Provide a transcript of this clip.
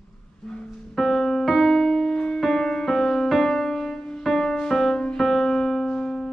(no speech)